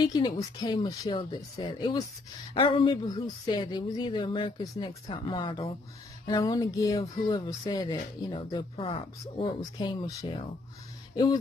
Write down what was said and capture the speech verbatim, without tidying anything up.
Thinking it was K. Michelle that said it was. I don't remember who said it. It was either America's Next Top Model, and I want to give whoever said it, you know, their props, or it was K. Michelle. It was.